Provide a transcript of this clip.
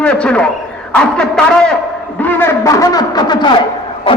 দিয়েছিল, আজকে তারাও দ্বীনের বাহন আটকাতে চায়।